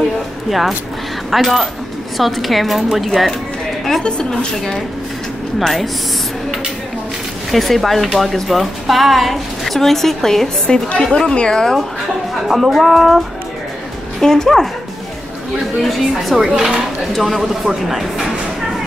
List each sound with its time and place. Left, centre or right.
0.5 s a woman's voice: centre
4.0 s a woman's voice: left
5.6 s a woman's voice: centre
7.5 s a woman's voice: centre
10.7 s a woman's voice: left
12.4 s a woman's voice: centre
14.2 s a woman's voice: centre
15.8 s a woman's voice: centre
16.5 s a man's voice: centre
17.1 s a woman's voice: centre